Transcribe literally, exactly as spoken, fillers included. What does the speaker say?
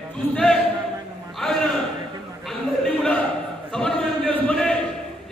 చూస్తే ఆయన అందరినీ కూడా సమన్వయం చేసుకొని.